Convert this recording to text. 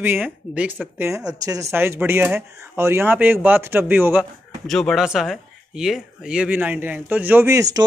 भी हैं, देख सकते हैं अच्छे से, साइज बढ़िया है। और यहाँ पे एक बाथ टब भी होगा जो बड़ा सा है, ये भी 99। तो जो भी स्टोर।